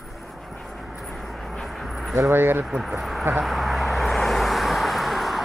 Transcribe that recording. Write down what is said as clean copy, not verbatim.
Ya le va a llegar el punto.